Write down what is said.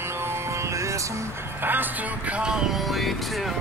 No one listen. I still call, we tell.